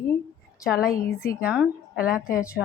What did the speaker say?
చాలా ఈజీగా ఎలా తయారు.